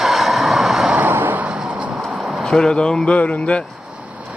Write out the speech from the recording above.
Şöyle dağın böğründe.